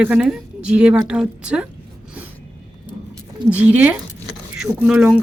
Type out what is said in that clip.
এখানে জিরে বাটা হচ্ছে, জিরে, শুকনো লঙ্কা।